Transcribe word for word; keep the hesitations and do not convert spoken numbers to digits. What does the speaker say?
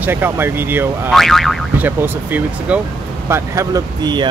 Check out my video um, which I posted a few weeks ago. But have a look the uh,